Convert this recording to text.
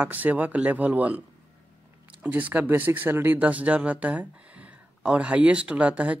डाक सेवक लेवल 1, जिसका बेसिक सैलरी 10,000 रहता है और हाईएस्ट रहता है।